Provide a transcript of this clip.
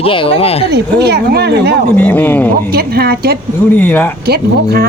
แยกออกมา ตัวนี้ผู้แยกออกมาให้แล้ว นี่นี่ 6757 ดูนี่ละ 765